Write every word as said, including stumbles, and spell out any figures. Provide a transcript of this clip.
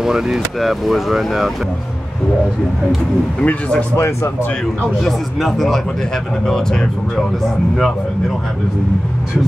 One of these bad boys right now. Let me just explain something to you. This is nothing like what they have in the military for real. This is nothing. They don't have this.